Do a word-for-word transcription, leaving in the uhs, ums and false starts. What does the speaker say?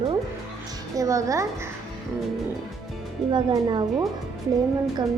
ಇವಾಗ ಇವಾಗ ನಾವು ಫ್ಲೇಮನ್ನು ಕಮ್ಮಿ.